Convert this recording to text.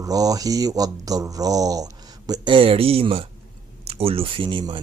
wad-darra, pé ẹ̀rí ìmọ̀ olùfinimọ̀.